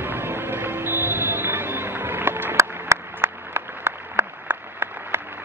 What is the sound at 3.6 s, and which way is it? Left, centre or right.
Applause, right.